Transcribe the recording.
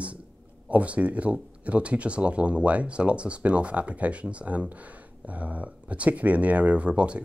Obviously, it'll teach us a lot along the way, so lots of spin-off applications, and particularly in the area of robotics.